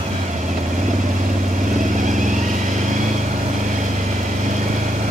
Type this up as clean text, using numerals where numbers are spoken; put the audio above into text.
(no speech)